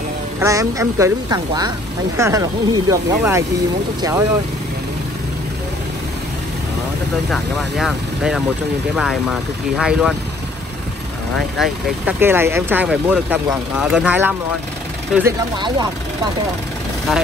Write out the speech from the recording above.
Cái này em cấy nó bị thẳng quá, thành ra là nó không nhìn được góc này thì muốn chóc chéo thôi. Đó, rất đơn giản các bạn nhá. Đây là một trong những cái bài mà cực kỳ hay luôn. Đấy, đây cái tắc kê này em trai phải mua được tầm khoảng gần 25 rồi. Từ dịch năm ngoái rồi. Đây.